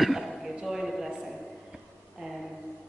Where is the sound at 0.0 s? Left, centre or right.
Centre.